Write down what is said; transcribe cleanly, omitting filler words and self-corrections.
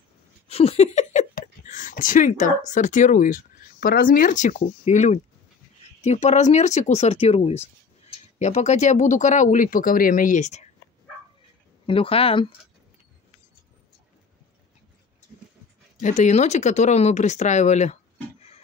Че их там сортируешь? По размерчику, Илюнь? Ты их по размерчику сортируешь. Я пока тебя буду караулить, пока время есть. Илюхан. Это енотик, которого мы пристраивали.